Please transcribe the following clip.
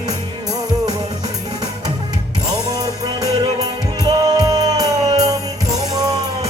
ভালোবাসি। আমার প্রাণের বাংলা, আমি তোমায়।